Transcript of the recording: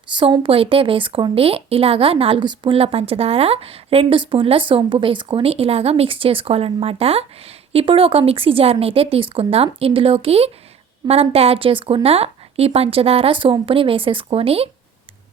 సోంపు అయితే వేసుకోండి. ఇలాగా 4 స్పూన్ల పంచదార, 2 స్పూన్ల సోంపు వేసుకొని ఇలాగా మిక్స్ చేసుకోవాలన్నమాట. ఇప్పుడు ఒక మిక్సీ జార్ని అయితే తీసుకుందాం. ఇందులోకి మనం తయారు చేసుకున్న ఈ పంచదార సోంపుని వేసేసుకొని.